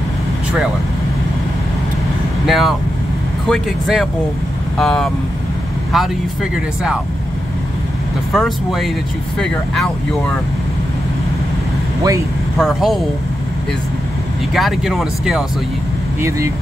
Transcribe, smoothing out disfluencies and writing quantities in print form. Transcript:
Trailer. Now, quick example, how do you figure this out? The first way that you figure out your weight per hole is you got to get on a scale. So you either